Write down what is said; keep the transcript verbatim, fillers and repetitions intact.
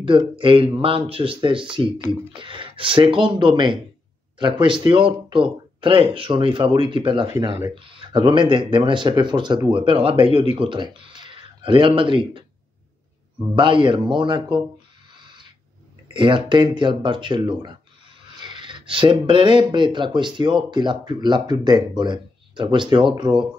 E il Manchester City. Secondo me, tra questi otto, tre sono i favoriti per la finale. Naturalmente devono essere per forza due, però vabbè, io dico tre. Real Madrid, Bayern Monaco e attenti al Barcellona. Sembrerebbe tra questi otto la più, la più debole, tra queste otto.